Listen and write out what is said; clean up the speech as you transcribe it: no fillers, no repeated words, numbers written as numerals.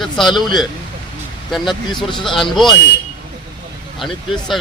चालवली आहे, त्यांना 30 वर्षाचा अनुभव आहे आणि ते.